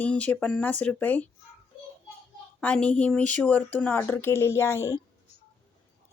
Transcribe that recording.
350 रुपये आणि ही मीशोवरतून ऑर्डर केलेली आहे.